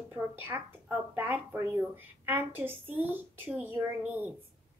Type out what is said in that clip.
Protect a bed for you and to see to your needs.